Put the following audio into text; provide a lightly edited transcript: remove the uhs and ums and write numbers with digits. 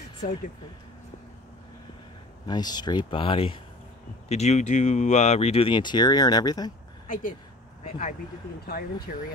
So different. Nice straight body. Did you redo the interior and everything? I did. I redid the entire interior.